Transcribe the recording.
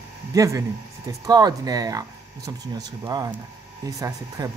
Bienvenue, c'est extraordinaire. Nous sommes sur Nuance Reborn et ça, c'est très beau.